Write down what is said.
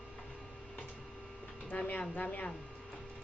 Damian, Damian.